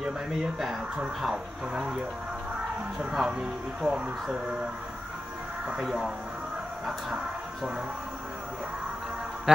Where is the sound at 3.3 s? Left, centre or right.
Centre.